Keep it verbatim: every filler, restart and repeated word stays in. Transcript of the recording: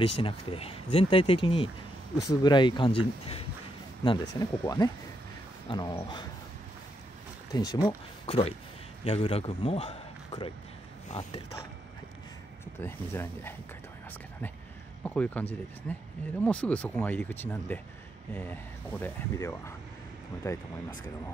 りしてなくて、全体的に薄暗い感じなんですよね、ここはね。あの天守も黒い、櫓群も黒い、合ってると。はい、ちょっとね見づらいんで一回止めますけどね。まあ、こういう感じでですね、えー、もうすぐそこが入り口なんで、えー、ここでビデオは止めたいと思いますけども。